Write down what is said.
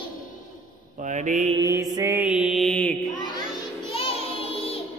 बड़ी ई से ईख।